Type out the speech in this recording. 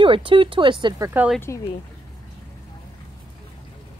You are too twisted for color TV.